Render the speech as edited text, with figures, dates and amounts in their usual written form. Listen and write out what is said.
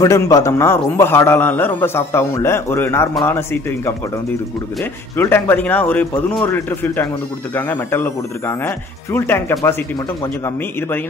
கம்ஃபர்ட்னு பார்த்தோம்னா ரொம்ப ஹார்டாலாம் இல்லை, ரொம்ப சாஃப்டாகவும் இல்லை, ஒரு நார்மலான சீட்டிங் கம்ஃபர்ட் வந்து இது கொடுக்குது. ஃபியூல் டேங்க் பார்த்தீங்கன்னா ஒரு 11 litre fuel tank வந்து கொடுத்துருக்காங்க, மெட்டலில் கொடுத்துருக்காங்க. Fuel tank capacity மட்டும் கொஞ்சம் கம்மி. இது பார்த்தீங்கன்னா.